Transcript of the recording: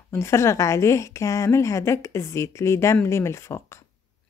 ونفرغ عليه كامل هذاك الزيت اللي دام لي من الفوق.